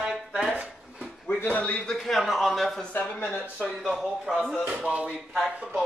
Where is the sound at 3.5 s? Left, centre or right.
Centre.